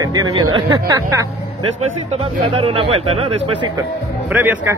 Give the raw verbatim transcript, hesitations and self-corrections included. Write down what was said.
Tiene miedo. Despuésito vamos a dar una vuelta, ¿no? Despuésito. Previas.